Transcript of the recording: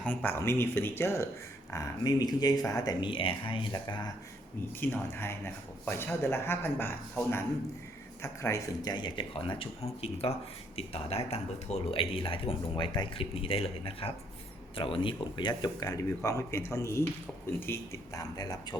ห้องเปล่าไม่มีเฟอร์นิเจอร์ ไม่มีเครื่องใช้ไฟฟ้าแต่มีแอร์ให้แล้วก็มีที่นอนให้นะครับผมปล่อยเช่าเดือนละ 5,000 บาทเท่านั้น ถ้าใครสนใจอยากจะขอนัดชมห้องจริงก็ติดต่อได้ตามเบอร์โทรหรือ ID Line ที่ผมลงไว้ใต้คลิปนี้ได้เลยนะครับสำหรับวันนี้ผมขออนุญาตจบการรีวิวห้องไว้เพียงเท่านี้ ขอบคุณที่ติดตามได้รับชม